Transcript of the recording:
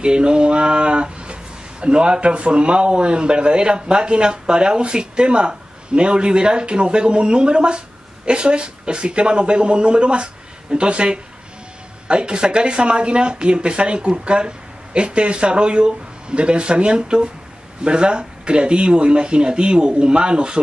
Que nos ha transformado en verdaderas máquinas para un sistema neoliberal que nos ve como un número más. Eso es, el sistema nos ve como un número más. Entonces hay que sacar esa máquina y empezar a inculcar este desarrollo de pensamiento, ¿verdad? Creativo, imaginativo, humano,